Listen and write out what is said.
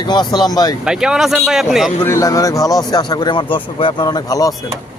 ওয়ালাইকুম আসসালাম ভাই। ভাই, কেমন আছেন ভাই আপনি? আলহামদুলিল্লাহ, আমি অনেক ভালো আছি। আশা করি আমার দর্শক ভাই আপনারা অনেক ভালো আছেন।